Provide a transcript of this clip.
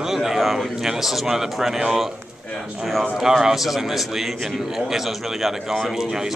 Absolutely. This is one of the perennial powerhouses in this league, and Izzo's really got it going. He's